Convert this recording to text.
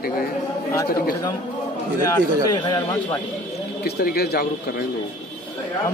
आज कम से कम 1000 मास्क बांटे। किस तरीके से जागरूक कर रहे हैं लोगों को? हम।